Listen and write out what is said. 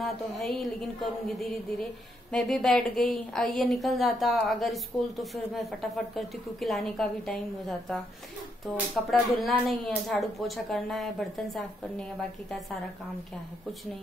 तो है ही, लेकिन करूँगी धीरे धीरे। मैं भी बैठ गई, ये निकल जाता अगर स्कूल तो फिर मैं फटाफट करती, क्योंकि लाने का भी टाइम हो जाता। तो कपड़ा धुलना नहीं है, झाड़ू पोछा करना है, बर्तन साफ करने हैं, बाकी का सारा काम क्या है, कुछ नहीं।